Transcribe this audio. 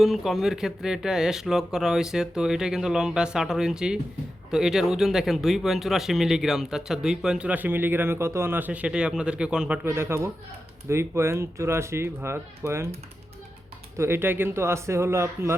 কমের ক্ষেত্রে এটা এস লক করা হয়েছে। তো এটা কিন্তু লম্বা আছে 18 ইঞ্চি। তো এটার ওজন দেখেন 2.84 মিলিগ্রাম। আচ্ছা, 2.84 মিলিগ্রামে কত আন আসে সেটাই আপনাদেরকে কনভার্ট করে দেখাবো। 2.84 ভাগ পয়েন্ট, তো এটা কিন্তু আছে হলো আপনার।